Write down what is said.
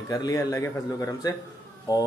कर लिया अल्लाह के फजल करम से। और।